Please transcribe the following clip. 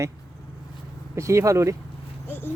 ไปชี้พ่อดูดิ